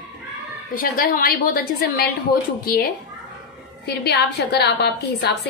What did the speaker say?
तो शक्कर हमारी बहुत अच्छे से मेल्ट हो चुकी है। फिर भी आप शक्कर आपके हिसाब से।